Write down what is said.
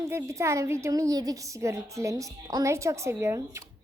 De bir tane videomu 7 kişi görüntülemiş. Onları çok seviyorum.